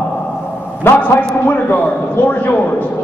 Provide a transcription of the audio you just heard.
Knox High School Winter Guard, the floor is yours.